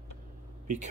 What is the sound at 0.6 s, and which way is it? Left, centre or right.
Speech, right.